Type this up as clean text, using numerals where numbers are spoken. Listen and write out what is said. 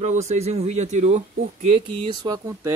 Para vocês em um vídeo anterior por que que isso acontece.